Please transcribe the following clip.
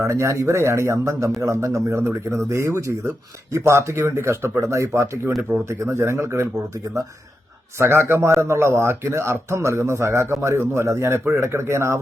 ഞാൻ ഇവരെയാണ് ഈ അന്തം കമ്മികൾ, അന്തം കമ്മികൾ എന്ന് വിളിക്കുന്നത്. ദയവ് ചെയ്ത് ഈ പാർട്ടിക്ക് വേണ്ടി കഷ്ടപ്പെടുന്ന, ഈ പാർട്ടിക്ക് വേണ്ടി പ്രവർത്തിക്കുന്ന, ജനങ്ങൾക്കിടയിൽ പ്രവർത്തിക്കുന്ന സഖാക്കന്മാരെന്നുള്ള വാക്കിന് അർത്ഥം നൽകുന്ന സഖാക്കന്മാരെ ഒന്നുമല്ല. അത് ഞാൻ എപ്പോഴും ഇടയ്ക്കിടയ്ക്ക് ഞാൻ.